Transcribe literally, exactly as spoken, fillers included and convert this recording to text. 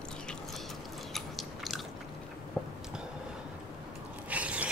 (no speech)